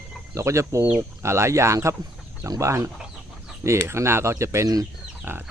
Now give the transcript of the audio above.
เราก็จะปลูกหลายอย่างครับหลังบ้าน นี่ข้างหน้าก็จะเป็น